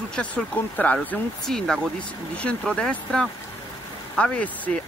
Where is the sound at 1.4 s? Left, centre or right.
Centre.